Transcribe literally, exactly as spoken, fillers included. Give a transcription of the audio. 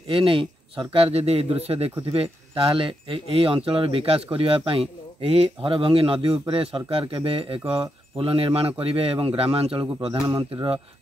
ଏ ନେଇ ସରକାର ଯଦି ଏହି ଦୃଶ୍ୟ ଦେଖୁଥିବେ, ତାହେଲେ ଏହି ଅଞ୍ଚଳର ବିକାଶ କରିବା ପାଇଁ ଏହି ହରଭଙ୍ଗୀ ନଦୀ ଉପରେ ସରକାର କେବେ ଏକ ପୋଲ ନିର୍ମାଣ କରିବେ ଏବଂ ଗ୍ରାମାଞ୍ଚଳକୁ ପ୍ରଧାନମନ୍ତ୍ରୀର।